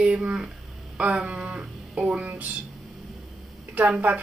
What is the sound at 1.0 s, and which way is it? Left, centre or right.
Speech, right.